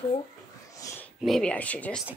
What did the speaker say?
Maybe I should just.